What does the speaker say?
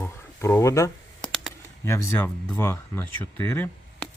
Провода. Я взяв 2 на 4.